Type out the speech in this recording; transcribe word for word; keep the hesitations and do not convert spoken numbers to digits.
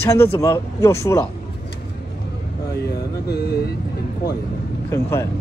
前头怎么又输了？哎呀，那个很快的。很快。